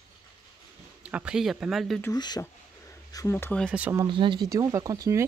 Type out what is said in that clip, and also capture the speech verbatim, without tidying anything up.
Après, il y a pas mal de douches. Je vous montrerai ça sûrement dans une autre vidéo. On va continuer.